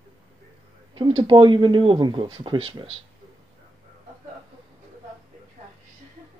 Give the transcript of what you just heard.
Do you want me to buy you a new oven glove for Christmas? I've got a couple, but they've both been trashed.